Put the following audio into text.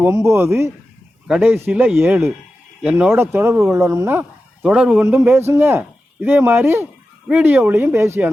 9 கடைசியில் 7. என்னோட தொடர்பு கொள்ளணும்னா தொடர்பு கொண்டும் பேசுங்க. இதே மாதிரி வீடியோவிலையும் பேசி.